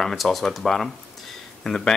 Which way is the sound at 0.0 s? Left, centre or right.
Centre.